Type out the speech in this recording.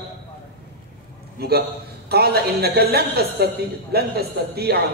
Muga, قال إنك لن تستطيع.